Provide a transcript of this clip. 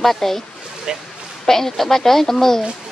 បាត់ហើយបែកទៅបាត់ហើយទៅមើល។